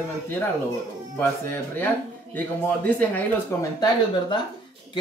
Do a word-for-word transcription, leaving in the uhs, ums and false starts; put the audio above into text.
Mentira, lo va a ser real. Y como dicen ahí los comentarios, ¿verdad?